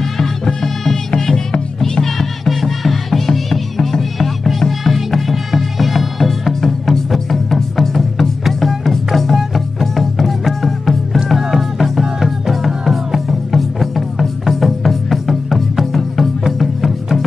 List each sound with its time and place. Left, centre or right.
0.2 s music: centre